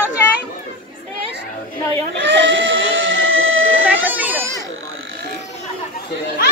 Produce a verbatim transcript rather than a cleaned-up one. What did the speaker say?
L J? Fish? No, you don't need to touch it. You better feed him.